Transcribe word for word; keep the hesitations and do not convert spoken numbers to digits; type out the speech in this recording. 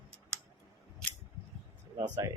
เราใส่